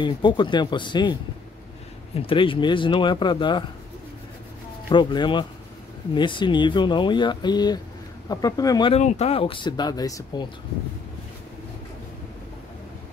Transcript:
Em pouco tempo assim, em 3 meses, não é para dar problema nesse nível não. E a própria memória não está oxidada a esse ponto.